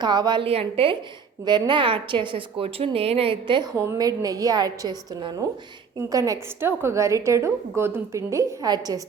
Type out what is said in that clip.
కావాలి అంటే వెన్న యాడ్ చేసేసుకోవచ్చు. నేనైతే హోమ్ మేడ్ నెయ్యి యాడ్ చేస్తున్నాను. ఇంకా నెక్స్ట్ ఒక గరిటెడు గోధుమ పిండి యాడ్ చేస్తున్నాను.